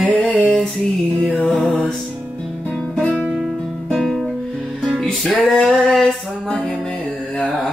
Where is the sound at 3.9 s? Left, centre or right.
Centre.